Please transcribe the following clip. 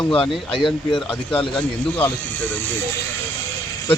కానీ ఐఅండ్పీఆర్ అధికారులు కానీ ఎందుకు ఆలోచించడం లేదు?